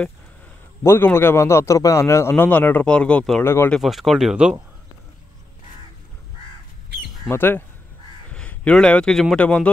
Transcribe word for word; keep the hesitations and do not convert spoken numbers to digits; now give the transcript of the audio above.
ಬೂದು ಕುಂಬಳಕಾಯಿ ಬಂದು ಹತ್ತು ರೂಪಾಯಿ ಹನ್ನೆರಡು ಹನ್ನೊಂದು ಹನ್ನೆರಡು ರೂಪಾಯಿವರೆಗೂ ಹೋಗ್ತದೆ. ಒಳ್ಳೆ quality, first quality ಇರೋದು. ಮತ್ತು ಈರುಳ್ಳಿ ಐವತ್ತು ಕೆ ಜಿ ಮೂಟೆ ಬಂದು.